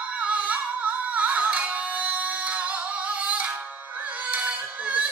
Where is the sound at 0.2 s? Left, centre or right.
Centre.